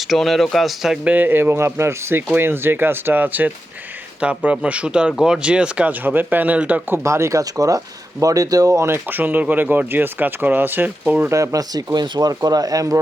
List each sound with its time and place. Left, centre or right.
0.1 s speech: centre
1.0 s speech: right
6.9 s speech: right; by 11.3 s centre
11.3 s speech: right